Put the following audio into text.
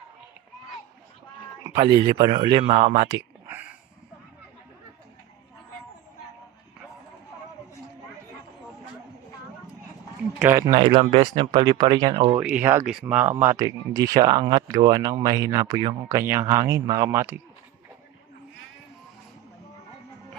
Paliliparin uli mga kamatik. Kahit na ilang beses niyang paliparin yan o ihagis mga kamatik, hindi siya angat gawa ng mahina po yung kanyang hangin mga kamatik.